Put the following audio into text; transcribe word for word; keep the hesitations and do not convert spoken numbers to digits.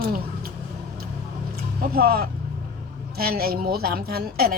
ก็พอ แทนไอ้หมูสามชั้นเอ้ยอะไร